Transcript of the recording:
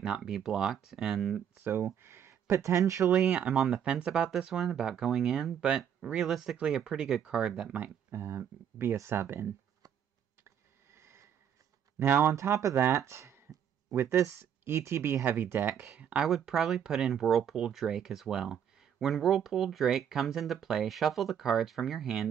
Not be blocked, and so potentially I'm on the fence about this one, about going in, but realistically a pretty good card that might be a sub in. Now on top of that, with this ETB heavy deck, I would probably put in Whirlpool Drake as well. When Whirlpool Drake comes into play, shuffle the cards from your hand.